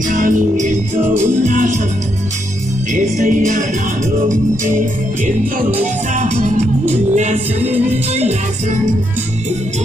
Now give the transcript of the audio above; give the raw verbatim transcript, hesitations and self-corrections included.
చాలు ఎంతో ఉల్లాసం, యేసయ్య నాలో ఉంటే ఎంతో ఉత్సాహం, ఉల్లాసం ఉల్లాసం.